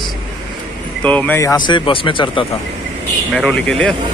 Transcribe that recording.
तो मैं यहाँ से बस में चढ़ता था मेहरौली के लिए।